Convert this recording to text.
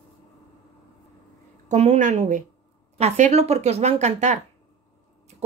Como una nube. Hacerlo porque os va a encantar.